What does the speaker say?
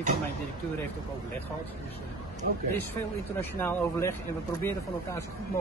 Van mijn directeur heeft ook overleg gehad. Dus er is veel internationaal overleg en we proberen van elkaar zo goed mogelijk.